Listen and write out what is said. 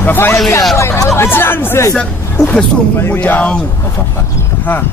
Papa yɛ wei a. Ɛkyerɛ ano sɛ. Sɛ wopɛ sɛ ɔmu mogya ho. Ha.